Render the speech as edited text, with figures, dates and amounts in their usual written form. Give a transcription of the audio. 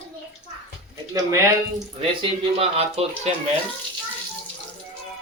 એટલે મેન રેસીપીમાં આથો જ છે મેન.